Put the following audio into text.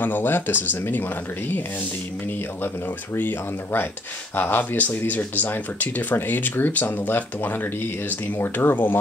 On the left, this is the Mini 100E, and the Mini 1103 on the right. Obviously, these are designed for two different age groups. On the left, the 100E is the more durable